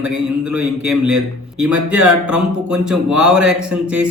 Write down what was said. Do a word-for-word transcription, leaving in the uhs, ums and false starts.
ఇందులో ఇంకేం లేదు. ఈ మధ్య ట్రంప్ కొంచెం ఓవర్ యాక్షన్ చేసి.